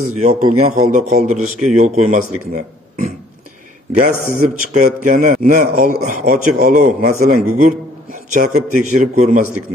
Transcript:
Yoqilgan holda qoldirishga yo'l qo'ymaslikni. Gaz sizib chiqayotganini ochiq olov, masalan, gugurt chaqib tekshirib ko'rmaslikni.